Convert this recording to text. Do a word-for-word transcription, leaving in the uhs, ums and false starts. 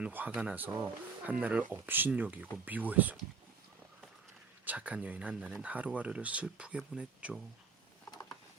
화가 나서 한나를 업신여기고 미워했어요. 착한 여인 한나는 하루하루를 슬프게 보냈죠.